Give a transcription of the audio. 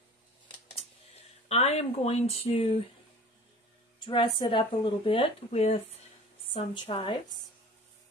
I am going to dress it up a little bit with some chives.